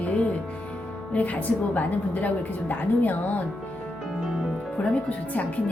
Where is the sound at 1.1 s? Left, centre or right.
Left.